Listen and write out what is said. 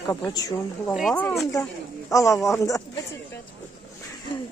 Почем? Лаванда. А лаванда? 25.